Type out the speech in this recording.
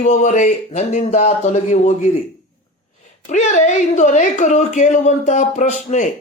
ನನ್ನಿಂದ ತೊಲಗಿ ಹೋಗಿರಿ. ಪ್ರಿಯರೇ, ಇಂದು ಅನೇಕರು ಕೇಳುವಂತಹ ಪ್ರಶ್ನೆ.